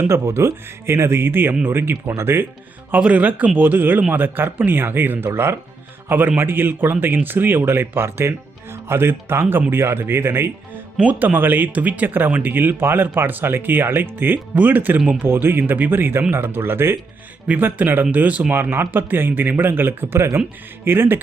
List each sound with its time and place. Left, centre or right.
0.0 s speech: right
2.9 s speech: right
11.0 s speech: right